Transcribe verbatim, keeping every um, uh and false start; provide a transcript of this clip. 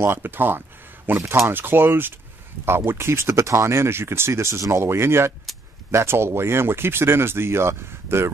Lock baton. When a baton is closed, uh, what keeps the baton in, as you can see, this isn't all the way in yet. That's all the way in. What keeps it in is the, uh, the